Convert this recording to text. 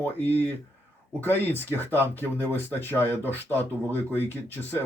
І українських танків не вистачає до штату великої.